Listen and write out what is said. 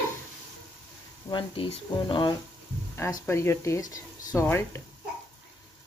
1 teaspoon or as per your taste salt.